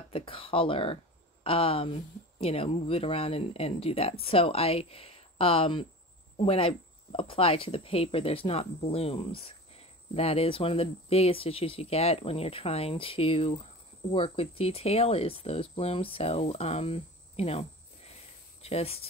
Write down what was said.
The color, you know, move it around and do that. So when I apply to the paper, there's not blooms. That is one of the biggest issues you get when you're trying to work with detail, is those blooms. So, you know, just